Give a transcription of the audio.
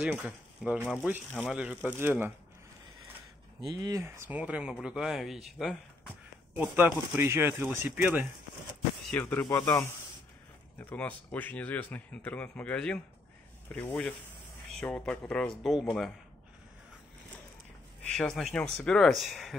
Корзинка должна быть, она лежит отдельно. И смотрим, наблюдаем, видите, да? Вот так вот приезжают велосипеды, все в дрыбадан. Это у нас очень известный интернет-магазин. Привозят все вот так вот раздолбанное. Сейчас начнем собирать.